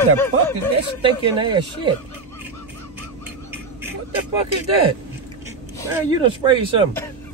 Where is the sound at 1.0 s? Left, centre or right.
Centre.